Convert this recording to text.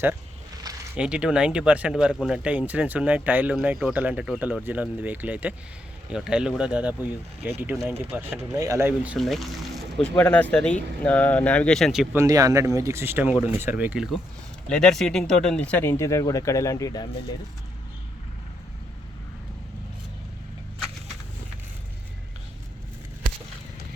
Sir. 80 to 90% వరకు ఉన్నట్టే. Insurance ఉన్నాయి, టైర్లు ఉన్నాయి. టోటల్ అంటే టోటల్ ఒరిజినల్ ఉంది వెహికల్ అయితే. ఇక టైర్లు కూడా దాదాపు 80 to 90% ఉన్నాయి. అలాయ్ వీల్స్ ఉన్నాయి. పుష్ బటన్ వస్తుంది, నావిగేషన్ చిప్ ఉంది, Android music system కూడా ఉంది సార్ వెహికల్కు. లెదర్ సీటింగ్ తోటి ఉంది సార్. ఇంటీరియర్ కూడా ఎక్కడ ఎలాంటి డ్యామేజ్ లేదు.